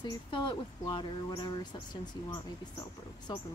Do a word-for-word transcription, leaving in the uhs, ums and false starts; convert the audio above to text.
So you fill it with water or whatever substance you want, maybe soap or soap and